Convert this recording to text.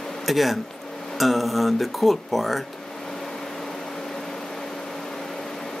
Again, the cool part.